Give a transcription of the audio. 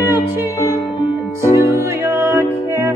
To you and to your care.